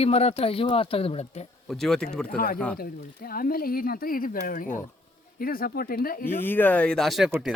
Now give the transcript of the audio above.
ಈ ಮರ ಜೀವ ತೆಗೆದು ಬಿಡುತ್ತೆ. ಜೀವ ತೆಗೆದು ಬಿಡ್ತದೆ. ಜೀವ ತೆಗೆದು ಬಿಡುತ್ತೆ. ಆಮೇಲೆ ಈ ನಂತರ ಇದು ಬೆಳವಣಿಗೆ ಆಗುತ್ತೆ. ಇದ್ರ ಸಪೋರ್ಟಿಂದ. ಈಗ ಇದು ಆಶ್ರಯ ಕೊಟ್ಟಿದೆ.